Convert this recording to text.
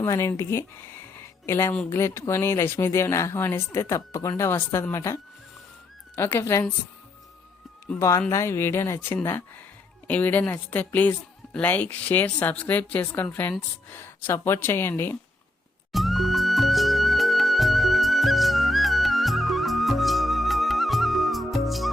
మన ఇంటికి. ఇలా ముగ్గులెట్టుకొని లక్ష్మీదేవిని ఆహ్వానిస్తే తప్పకుండా వస్తుంది అన్నమాట. ఓకే ఫ్రెండ్స్, బాగుందా ఈ వీడియో? నచ్చిందా? ఈ వీడియో నచ్చితే please like, share, subscribe చేసుకోండి ఫ్రెండ్స్, సపోర్ట్ చేయండి.